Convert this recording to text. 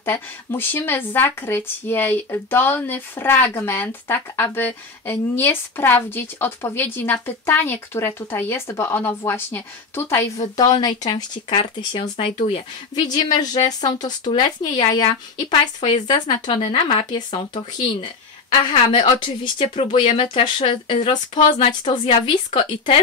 Musimy zakryć jej dolny fragment, tak aby nie sprawdzić odpowiedzi na pytanie, które tutaj jest, bo ono właśnie tutaj w dolnej części karty się znajduje. Widzimy, że są to stuletnie jaja i państwo jest zaznaczone na mapie, są to Chiny. Aha, my oczywiście próbujemy też rozpoznać to zjawisko i też